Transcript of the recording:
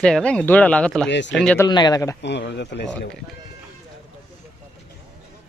కదా, ఇంక దూడలు అగతల రెండు జతలు ఉన్నాయి కదా అక్కడ. రెండు జతలు వేసలేవు.